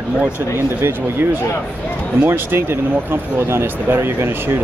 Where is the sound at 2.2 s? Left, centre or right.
Right.